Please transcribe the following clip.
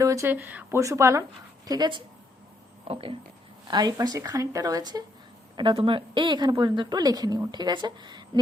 রয়েছে পশুপালন, ঠিক আছে, ওকে। আর এই পাশে খানিকটা রয়েছে, এটা তোমরা এই এখানে পর্যন্ত একটু লিখে নিও, ঠিক আছে।